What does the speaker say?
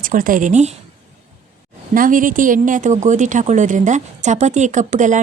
ಹಚ್ಕೊಳ್ತಾ ಇದ್ದೀನಿ. ನಾವು ಈ ರೀತಿ ಎಣ್ಣೆ ಅಥವಾ ಗೋಧಿ ಹಿಟ್ಟು ಹಾಕೊಳ್ಳೋದ್ರಿಂದ ಚಪಾತಿ ಕಪ್ಪಿಗೆಲ್ಲ.